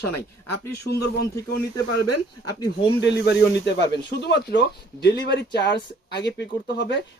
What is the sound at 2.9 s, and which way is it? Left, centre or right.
Speech, left.